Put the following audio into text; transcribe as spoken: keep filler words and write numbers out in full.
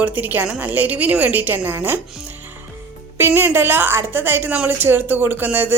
കൊടുത്തിരിക്കുകയാണ്. നല്ല എരിവിന് വേണ്ടിയിട്ട് തന്നെയാണ്. പിന്നെ ഉണ്ടല്ലോ, അടുത്തതായിട്ട് നമ്മൾ ചേർത്ത് കൊടുക്കുന്നത്.